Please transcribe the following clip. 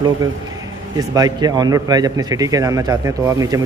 लोग इस बाइक के on road price अपनी सिटी के जानना चाहते हैं तो आप नीचे।